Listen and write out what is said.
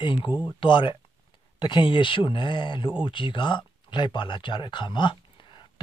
အိမ်ကိုသွားတဲ့သခင်ယေရှုနဲ့လူအုပ်ကြီးကလိုက်ပါလာကြတဲ့အခါမှာ။